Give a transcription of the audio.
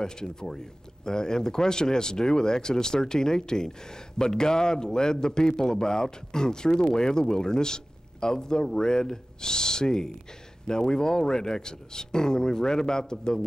Question for you. And the question has to do with Exodus 13:18. But God led the people about through the way of the wilderness of the Red Sea. Now, we've all read Exodus, and we've read about the